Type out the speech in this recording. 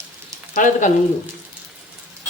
हळद घालून घेऊ.